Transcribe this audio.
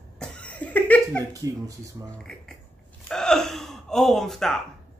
She look cute when she smiles. Oh, I'm stopped.